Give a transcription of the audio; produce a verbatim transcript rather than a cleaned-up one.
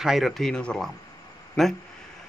ថៃរដ្ឋីនឹងសន្លប់ណា។